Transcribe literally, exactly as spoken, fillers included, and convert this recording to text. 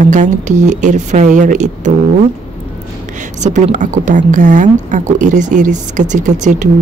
Panggang di air fryer itu, sebelum aku panggang, aku iris-iris kecil-kecil dulu.